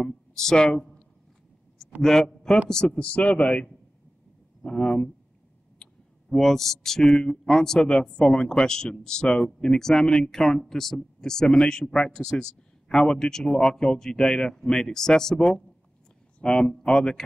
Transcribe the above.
So the purpose of the survey was to answer the following questions. So in examining current dissemination practices, how are digital archaeology data made accessible? Are there